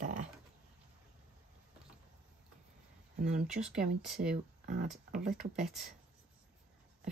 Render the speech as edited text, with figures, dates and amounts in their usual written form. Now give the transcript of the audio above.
there. And then I'm just going to add a little bit of